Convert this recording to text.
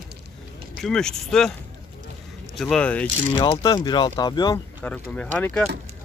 Күмүш түстө. Жылы 2006, 1.6 объем, коробка механика.